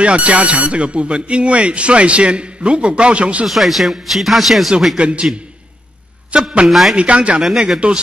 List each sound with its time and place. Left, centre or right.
0.0 s speech: right
3.4 s a man's voice: centre
4.9 s a man's voice: right
6.3 s speech: right
6.7 s a man's voice: centre
7.0 s speech: right